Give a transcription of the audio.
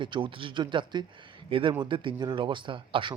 34 জন যাত্রী। এদের মধ্যে তিনজনের অবস্থা আশঙ্কা।